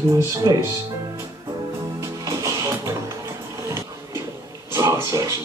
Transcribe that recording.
My space. It's a hot section.